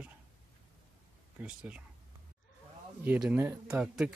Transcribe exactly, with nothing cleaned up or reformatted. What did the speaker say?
Gösteririm. Yerini taktık.